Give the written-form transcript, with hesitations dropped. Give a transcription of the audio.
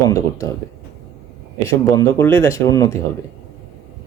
বন্ধ করতে হবে। এসব বন্ধ করলেই দেশের উন্নতি হবে।